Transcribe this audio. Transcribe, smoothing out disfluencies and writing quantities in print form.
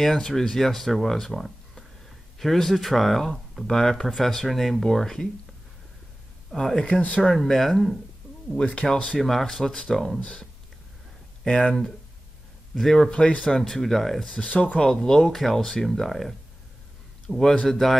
Answer is yes, there was one. Here's a trial by a professor named Borchi. It concerned men with calcium oxalate stones, and they were placed on two diets. The so-called low calcium diet was a diet